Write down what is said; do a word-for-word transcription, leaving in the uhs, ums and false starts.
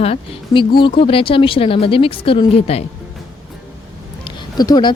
मी गूळ खोबऱ्याच्या मिश्रणामध्ये मिक्स करून घेत आहे. तो थोडा.